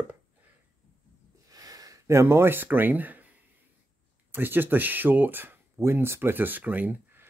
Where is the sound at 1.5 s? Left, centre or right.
Right.